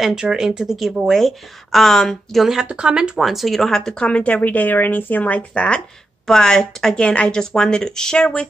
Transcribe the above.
Enter into the giveaway. You only have to comment once, so you don't have to comment every day or anything like that. But again, I just wanted to share with